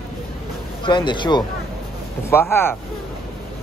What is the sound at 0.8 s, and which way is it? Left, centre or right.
Speech, centre.